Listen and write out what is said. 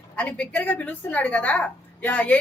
అని బిగ్గరగా పిలుస్తున్నాడు కదా.